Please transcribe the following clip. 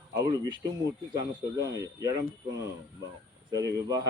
అప్పుడు విష్ణుమూర్తి తన ఎడం సరే వివాహ.